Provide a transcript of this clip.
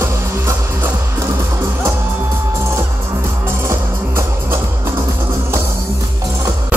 (no speech)